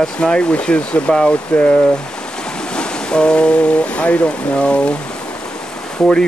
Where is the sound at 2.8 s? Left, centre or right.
Centre.